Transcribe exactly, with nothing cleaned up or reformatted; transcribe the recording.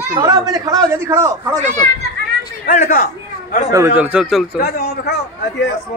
खड़ा हो, पहले खड़ा हो, जल्दी खड़ा हो, खड़ा हो जाओ सब। अरे लड़का चलो चलो चलो चलो चलो। जाओ वहाँ पे खड़ा हो।